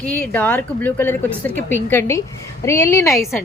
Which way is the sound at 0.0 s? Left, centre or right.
Centre.